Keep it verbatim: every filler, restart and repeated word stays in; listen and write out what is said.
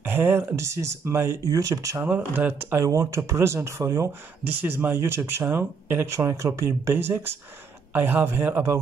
Here, this is my YouTube channel that I want to present for you. This is my YouTube channel, Electronic Repair Basics. I have here about